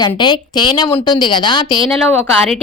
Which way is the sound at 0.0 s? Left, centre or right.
Centre.